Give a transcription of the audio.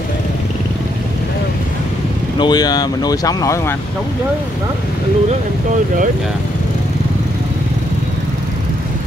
Nuôi mình nuôi sống nổi không anh? Sống chứ, đó, anh nuôi đó em coi rưỡi. Dạ.